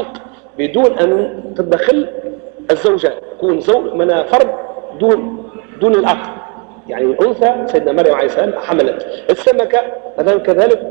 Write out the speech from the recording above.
بدون أن تدخل الزوجة، يكون زوج من فرد دون الآخر. يعني الأنثى سيدنا مريم عليه السلام حملت السمكة مثلا كذلك.